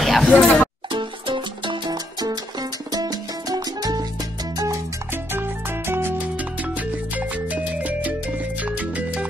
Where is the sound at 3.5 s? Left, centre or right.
Right.